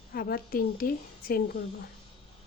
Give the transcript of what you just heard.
আবার 3টি চেন করব।